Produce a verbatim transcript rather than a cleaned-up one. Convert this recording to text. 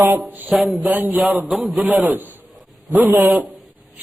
Senden yardım dileriz. Bunu.